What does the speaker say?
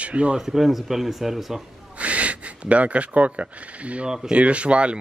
Jo, jis tikrai nusipelnė serviso. Bent kažkokio. Jo, kažkokio. Ir išvalymo.